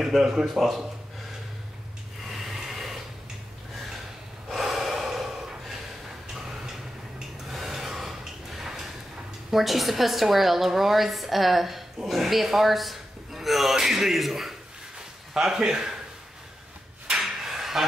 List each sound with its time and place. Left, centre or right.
0.1 s a woman's voice: centre
2.2 s a sound: centre
4.5 s gasp: centre
6.6 s a sound: centre
9.5 s a woman's voice: centre
15.3 s speech: centre
17.4 s hammer: centre